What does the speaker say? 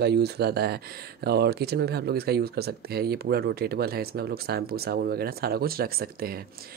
Use हो जाता है और किचन में भी आप लोग इसका यूज़ कर सकते हैं। ये पूरा रोटेटेबल है, इसमें आप लोग शैम्पू साबुन वगैरह सारा कुछ रख सकते हैं।